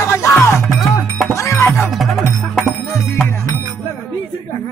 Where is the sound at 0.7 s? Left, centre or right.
Centre.